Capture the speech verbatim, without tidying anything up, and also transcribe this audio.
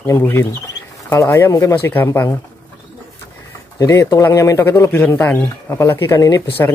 Nyembuhin. Kalau ayam mungkin masih gampang. Jadi tulangnya mentok itu lebih rentan, apalagi kan ini besar.